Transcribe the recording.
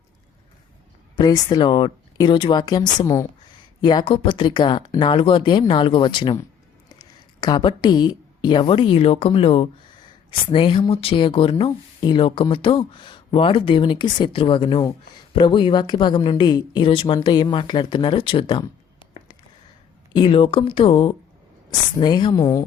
Praise the Lord. ఈరోజు వాక్యాంశము యాకోబు పత్రిక 4వ అధ్యాయం 4వ వచనం. కాబట్టి ఎవడు ఈ లోకంలో స్నేహము చేయగోరునో ఈ లోకముతో వాడు దేవునికి శత్రువగును. ప్రభు ఈ వాక్య భాగం నుండి ఈరోజు మనతో ఏం మాట్లాడుతున్నారో చూద్దాం. ఈ లోకంతో స్నేహము.